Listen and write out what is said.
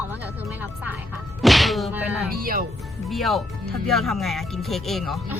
ของวันเกิดคือไม่รับสายค่ะ เออไปไหน เบี้ยว เบี้ยว ถ้าเบี้ยวทำไงอะกินเค้กเองเหรอ